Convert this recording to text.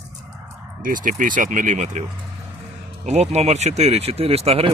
250 мм. Лот номер 4, 400 гривень.